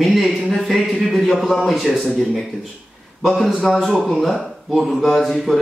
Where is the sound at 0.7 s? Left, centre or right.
Centre.